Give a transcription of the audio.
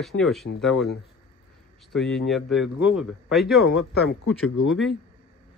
Не очень довольна, что ей не отдают голубя. Пойдем, вот там куча голубей.